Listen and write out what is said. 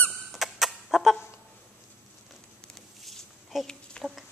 Up, up. Hey, look.